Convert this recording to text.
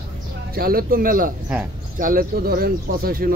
চালে তো মেলা। হ্যাঁ, চালে তো ধরেন 85।